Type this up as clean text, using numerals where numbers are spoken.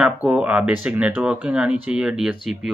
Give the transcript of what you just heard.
आपको basic networking आनी चाहिए, DHCP,